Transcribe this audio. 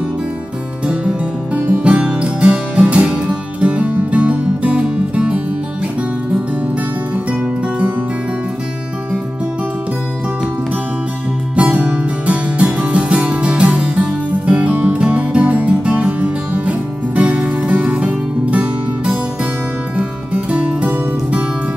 (no speech)